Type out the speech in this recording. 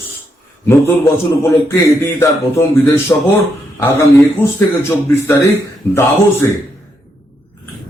নতুন বছর উপলক্ষে এটি তার প্রথম বিদেশ সফর। আগামী 21 থেকে 24 তারিখ দাভোসে।